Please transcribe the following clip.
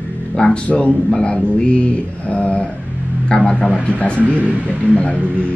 Langsung melalui kamar-kamar kita sendiri, jadi melalui